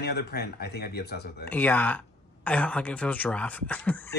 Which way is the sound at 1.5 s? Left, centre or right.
Centre.